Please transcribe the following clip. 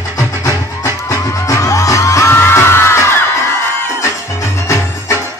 (no speech)